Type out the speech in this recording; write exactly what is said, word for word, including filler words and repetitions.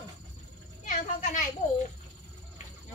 Nhà thong cả này bủ.